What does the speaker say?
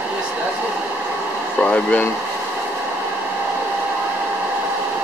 Fry bin.